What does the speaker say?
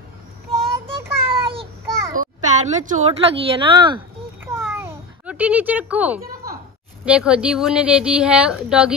पैर में चोट लगी है ना। रोटी नीचे रखो। देखो दीवू ने दे दी है डॉगी।